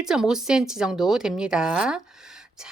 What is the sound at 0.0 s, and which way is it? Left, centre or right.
Speech, centre.